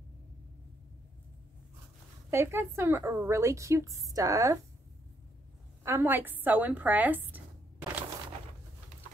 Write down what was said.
They've got some really cute stuff. I'm like so impressed.